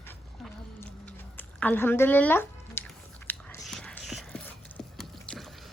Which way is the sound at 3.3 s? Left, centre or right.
Centre.